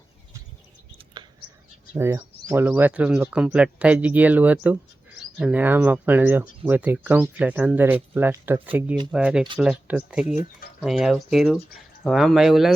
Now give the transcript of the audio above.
ઓલું બાથરૂમ તો કમ્પ્લીટ થઈ જ ગયેલું હતું અને આમાં પણ જો બધું કમ્પ્લીટ, અંદર પ્લાસ્ટર થઈ ગયું, બહાર પ્લાસ્ટર થઈ ગયું. અહીંયા આવું કર્યું. હવે આમાં એવું લાગે.